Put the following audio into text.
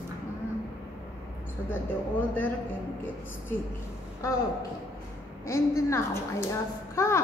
So that the older can get stick. Okay, and now I have